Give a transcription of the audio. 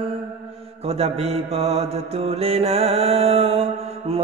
খোদা বিপদ তুলে নাও।